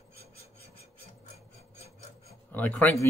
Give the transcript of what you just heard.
And I crank the